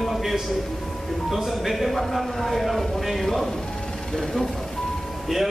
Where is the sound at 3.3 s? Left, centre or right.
Centre.